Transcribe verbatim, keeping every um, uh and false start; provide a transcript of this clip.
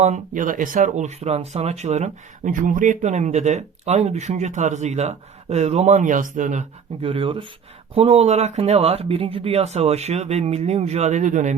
Ya da eser oluşturan sanatçıların Cumhuriyet döneminde de aynı düşünce tarzıyla roman yazdığını görüyoruz. Konu olarak ne var? Birinci Dünya Savaşı ve Milli Mücadele dönemi.